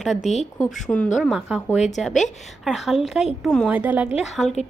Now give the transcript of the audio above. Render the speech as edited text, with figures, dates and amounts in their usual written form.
দিয়েই খুব সুন্দর মাখা হয়ে যাবে। আর হালকা একটু ময়দা লাগলে হালকা।